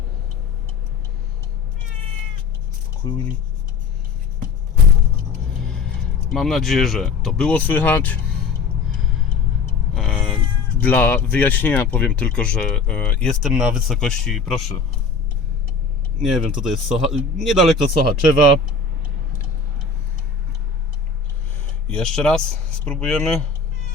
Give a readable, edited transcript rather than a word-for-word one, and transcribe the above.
Spokój. Mam nadzieję, że to było słychać. Dla wyjaśnienia powiem tylko, że jestem na wysokości, proszę. Nie wiem, co to jest, niedaleko Sochaczewa. Jeszcze raz spróbujemy.